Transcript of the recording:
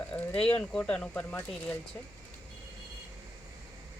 Rayon cotton ઉપર material છે.